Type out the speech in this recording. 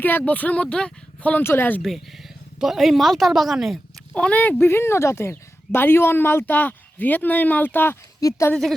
এক বছরের মধ্যে ফলন চলে আসবে। তো এই মালতার বাগানে অনেক বিভিন্ন জাতের বারিওয়ান মালতা, ভিয়েতনামি মালতা ইত্যাদি থেকে।